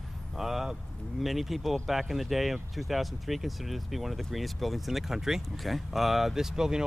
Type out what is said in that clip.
Many people back in the day of 2003 considered this to be one of the greenest buildings in the country. Okay. This building